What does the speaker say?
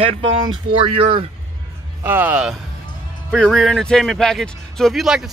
Headphones for your rear entertainment package. So if you'd like to